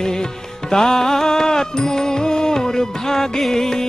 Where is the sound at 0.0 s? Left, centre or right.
Left.